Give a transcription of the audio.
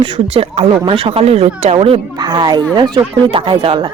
সূর্যের আলো, মানে সকালের রোদটা, ওরে ভাই, এরা চোখ খুলে তাকায় যাওয়ার লাগে।